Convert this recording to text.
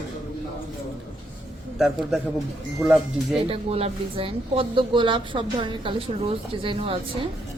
তারপর দেখাবো গোলাপ ডিজাইন। এটা গোলাপ ডিজাইন, পদ্ম গোলাপ, সব ধরনের কালেকশন, রোজ ডিজাইনও আছে।